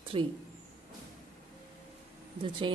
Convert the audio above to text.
3. The chain.